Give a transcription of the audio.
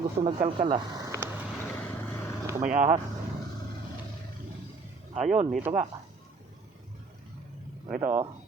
Gusto nagkalkal ah. Kung may ahas. Ayun, dito nga. Ito oh.